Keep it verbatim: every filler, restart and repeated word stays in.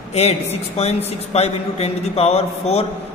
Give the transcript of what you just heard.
Add six point six five into ten to the power four.